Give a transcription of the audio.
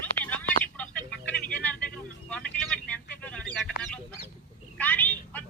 నేను రమ్మంటే ఇప్పుడు వస్తాను, పక్కన విజయనగరం దగ్గర ఉన్నాను. 100 కిలోమీటర్లు ఎంతసేపు రాను, గంటన్నరలో వస్తాను. కానీ.